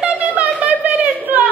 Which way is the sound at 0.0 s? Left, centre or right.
Right.